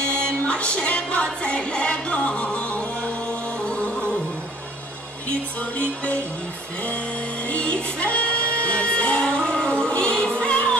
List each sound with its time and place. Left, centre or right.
0.0 s music: left
7.4 s music: left